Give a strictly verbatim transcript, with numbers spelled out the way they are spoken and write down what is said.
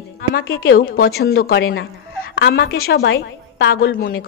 আমাকে কেউ পছন্দ করে না, আমাকে সবাই পাগল মনে।